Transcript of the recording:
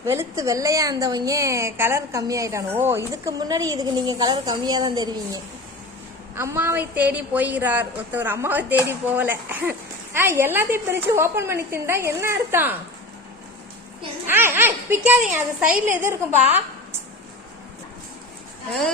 வெளுத்து வெள்ளையா இருந்தவங்க கலர் கம்மியாயிட்டாங்க. ஓ, இதுக்கு முன்னாடி இதுக்கு நீங்க கலர் கம்மியாக தான் தெரிவிங்க. அம்மாவை தேடி போகிறார் ஒருத்தவர், அம்மாவை தேடி போகல. எல்லாத்தையும் பிரிச்சு ஓபன் பண்ணி திண்டா என்ன அர்த்தம்? பிக்காதீங்க, அது சைடுல எது இருக்கும்பா.